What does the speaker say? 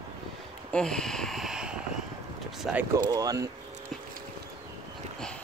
เก็บสายก่อน